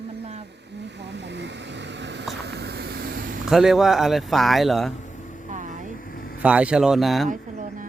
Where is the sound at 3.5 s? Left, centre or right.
Centre.